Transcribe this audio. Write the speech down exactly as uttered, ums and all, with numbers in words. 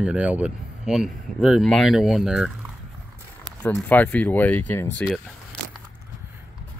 Fingernail, but one very minor one there. From five feet away, you can't even see it.